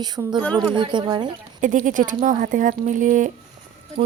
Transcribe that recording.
সুন্দর বড়ি দিতে পারে। এদিকে জেঠিমাও হাতে হাত মিলিয়ে।